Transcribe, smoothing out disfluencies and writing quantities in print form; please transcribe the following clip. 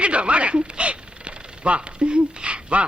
வாங்க. வா வா.